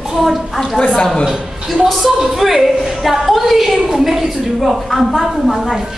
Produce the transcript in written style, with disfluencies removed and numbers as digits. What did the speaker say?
Called Adaba. Where's Samuel? He was so brave that only him could make it to the rock and back home alive.